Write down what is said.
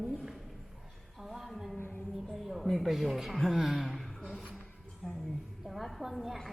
เพราะว่ามันมีประโยชน์ มีประโยชน์ ค่ะ ใช่ แต่ว่าพวกเนี้ย